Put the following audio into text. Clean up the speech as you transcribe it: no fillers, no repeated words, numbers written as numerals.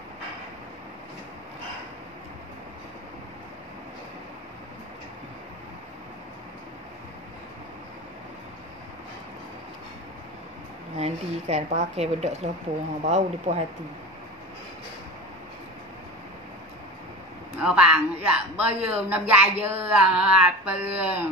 Mandi kan pakai bedak selopong, ha, baru dia puas hati. Orang tak boleh nak berjaya apa.